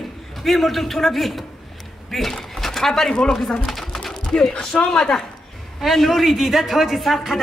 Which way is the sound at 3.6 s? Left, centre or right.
Centre.